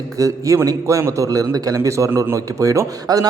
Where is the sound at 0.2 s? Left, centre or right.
Right.